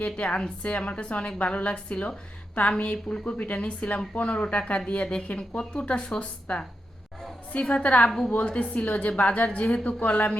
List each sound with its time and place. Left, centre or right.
0.0 s a woman's voice: left